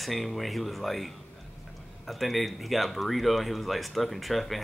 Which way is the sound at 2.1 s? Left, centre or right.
Centre.